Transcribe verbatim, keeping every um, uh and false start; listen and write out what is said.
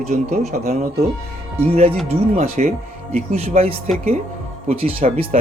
পর্যন্ত সাধারণত ইংরাজি জুন মাসের একুশ বাইশ থেকে পঁচিশ ছাব্বিশ।